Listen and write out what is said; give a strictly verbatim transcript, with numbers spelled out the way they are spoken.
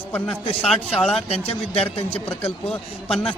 पन्नास ते साठ शाळा, त्यांच्या विद्यार्थ्यांचे प्रकल्प, पन्नास.